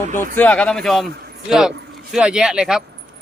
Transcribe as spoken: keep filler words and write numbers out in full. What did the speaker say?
ดูเสื้อครับท่านผู้ชม เสื้อเสื้อแยะเลยครับ